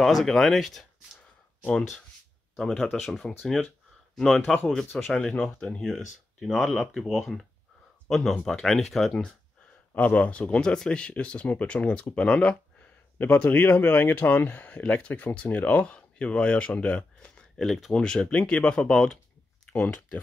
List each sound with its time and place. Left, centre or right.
0.0 s speech: centre
2.6 s speech: centre
3.0 s speech: centre
9.9 s speech: left
17.6 s speech: centre
17.9 s speech: centre
19.6 s a sound: centre